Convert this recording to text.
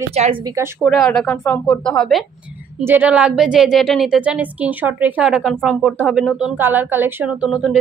Charge বিকাশ করে order confirm করতে হবে। যেটা লাগবে, যে যেটা নিতে চান স্ক্রিনশট রেখে অর্ডার কনফার্ম করতে হবে। নতুন কালার কালেকশন, নতুন নতুন।